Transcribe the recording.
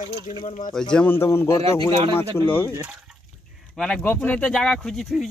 ওই যেমন তেমন গর্ত খুঁড়ে মাছ করলে হবে? মানে গোপনীয় জায়গা খুঁজি।